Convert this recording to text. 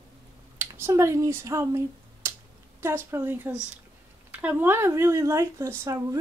Somebody needs to help me desperately because I want to really like this. I